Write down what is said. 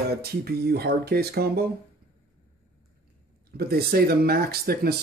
TPU hardcase combo. But they say the max thickness